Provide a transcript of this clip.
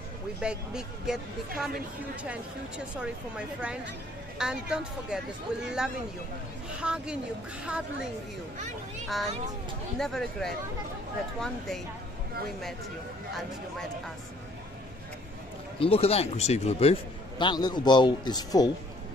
We get becoming huger and huger, sorry for my French. And don't forget that we're loving you, hugging you, cuddling you, and never regret that one day we met you and you met us. And look at that, Christine LaBouffe. That little bowl is full.